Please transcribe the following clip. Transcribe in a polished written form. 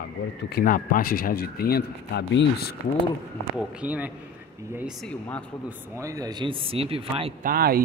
Agora eu tô aqui na parte já de dentro, tá bem escuro um pouquinho, né? E é isso aí, o Marcos Produções, a gente sempre vai estar aí.